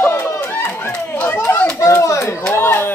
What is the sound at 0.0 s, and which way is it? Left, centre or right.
Chatter, left.